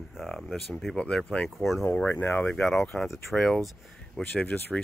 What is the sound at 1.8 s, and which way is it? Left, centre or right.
Speech, left.